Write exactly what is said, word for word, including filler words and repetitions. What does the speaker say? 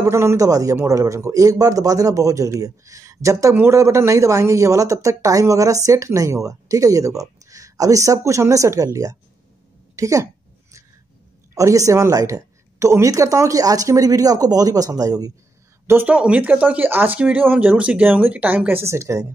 Button हमने दबा दिया, मोड वाले बटन को एक बार दबा देना बहुत जरूरी है। जब तक मोड वाला बटन नहीं दबाएंगे ये वाला, तब तक टाइम वगैरह सेट नहीं होगा, ठीक है। ये देखो आप, अभी सब कुछ हमने सेट कर लिया, ठीक है। और ये सेवन लाइट है। तो उम्मीद करता हूँ कि आज की मेरी वीडियो आपको बहुत ही पसंद आई होगी। दोस्तों उम्मीद करता हूँ कि आज की वीडियो हम जरूर सीख गए होंगे कि टाइम कैसे सेट करेंगे।